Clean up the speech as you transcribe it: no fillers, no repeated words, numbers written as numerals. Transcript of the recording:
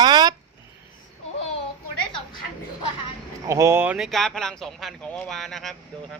ครับ โอ้โห กูได้2,000กว่า โอ้โห นี่การ์ดพลัง 2,000 ของวาวานะครับ ดูครับ